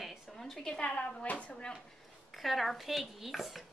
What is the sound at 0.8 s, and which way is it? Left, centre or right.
Speech, left.